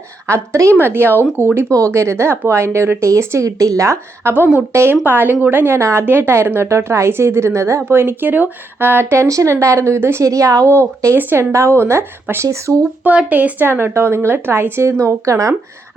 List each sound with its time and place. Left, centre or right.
0.3 s a woman's voice: right
0.8 s speech: right
1.9 s a woman's voice: right
7.9 s a woman's voice: right
10.2 s a woman's voice: right
11.2 s speech: right
11.5 s a woman's voice: right
13.1 s a woman's voice: right